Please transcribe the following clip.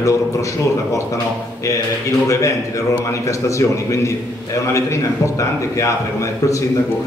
Loro brochure, portano i loro eventi, le loro manifestazioni, quindi è una vetrina importante che apre, come ha detto il sindaco,